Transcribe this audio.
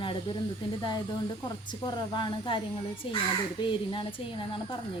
ദുരന്തത്തിന്റെ ഇതായതുകൊണ്ട് കുറച്ച് കുറവാണ് കാര്യങ്ങൾ ചെയ്യണത്. ഒരു പേരിനാണ് ചെയ്യണമെന്നാണ് പറഞ്ഞത്.